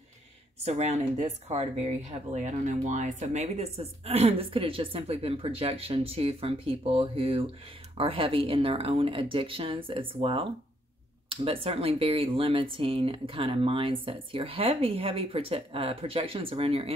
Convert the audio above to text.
Surrounding this card very heavily. I don't know why. So maybe this could have just simply been projection too from people who are heavy in their own addictions as well. But certainly very limiting kind of mindsets here. Heavy, heavy projections around your